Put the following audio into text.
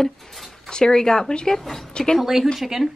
Sherry got, what did you get? Chicken? Pelehu chicken.